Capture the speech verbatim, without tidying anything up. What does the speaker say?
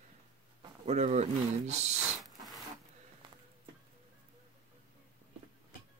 Whatever it needs.